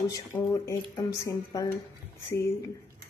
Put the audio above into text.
कुछ और एकदम सिंपल सी।